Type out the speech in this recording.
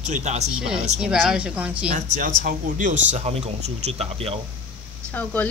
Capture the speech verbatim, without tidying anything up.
最大是一百二十一百二十公斤。那只要超过六十毫米汞柱就达标。超过。